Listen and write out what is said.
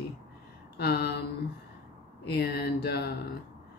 And